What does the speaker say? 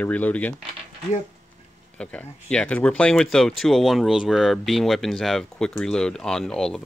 Reload again? Yep. Okay. Yeah, because we're playing with the 201 rules where our beam weapons have quick reload on all of